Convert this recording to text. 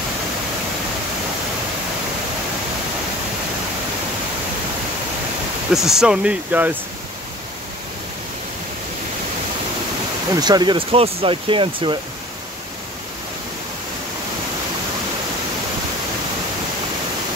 This is so neat, guys. I'm gonna try to get as close as I can to it.